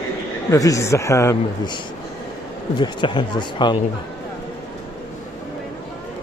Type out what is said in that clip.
ما فيش زحام، ما في حتى حاجة، سبحان الله.